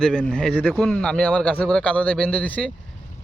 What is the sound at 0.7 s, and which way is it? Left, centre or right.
Speech, centre.